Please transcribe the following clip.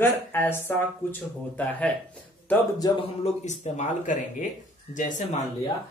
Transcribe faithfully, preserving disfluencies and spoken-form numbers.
अगर ऐसा कुछ होता है तब जब हम लोग इस्तेमाल करेंगे, जैसे मान लिया।